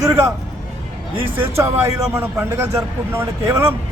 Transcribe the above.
ఎదురుగా ఈ స్వేచ్ఛావాయులో మనం పండుగ జరుపుకుంటున్నామంటే కేవలం.